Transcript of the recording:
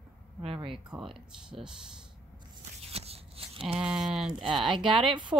Whatever you call it. It's this. And I got it for